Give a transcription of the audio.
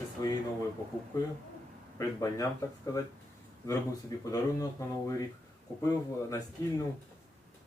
Своєю новою покупкою, придбанням, так сказати. Зробив собі подарунок на Новий рік. Купив настільну.